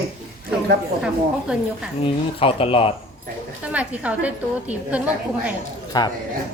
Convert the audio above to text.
เลขรับกทม ของเพิ่นอยู่ค่ะ อืมเข้าตลอด สมัครที่เขาเต้ตัวที่เพิ่นวงกลมให้ ครับ